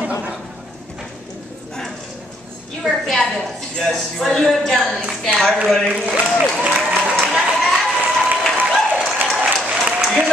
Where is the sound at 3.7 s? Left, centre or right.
Centre.